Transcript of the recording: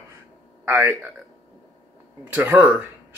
To her,